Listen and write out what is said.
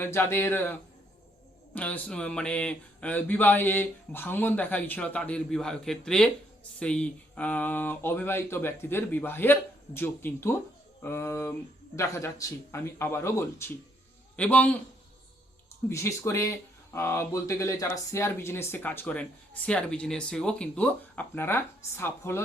যাদের মানে বিবাহে ভাঙন দেখা গিয়েছিল, তাদের বিবাহ ক্ষেত্রে সেই অবিবাহিত ব্যক্তিদের বিবাহের যোগ কিন্তু দেখা যাচ্ছে, আমি আবারও বলছি। এবং বিশেষ করে বলতে গেলে যারা শেয়ার বিজনেসে কাজ করেন, শেয়ার বিজনেসেও কিন্তু আপনারা সাফল্য।